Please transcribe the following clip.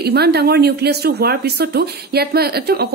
ইমান ডাঙৰ নিউক্লিয়াছটো হোৱাৰ পিছতো ইয়াত মই একদম।